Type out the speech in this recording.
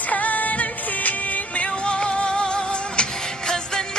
Tight and keep me warm, 'cause the